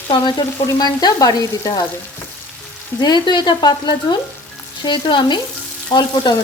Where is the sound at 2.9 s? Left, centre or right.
Left.